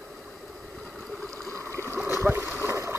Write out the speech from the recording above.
Right.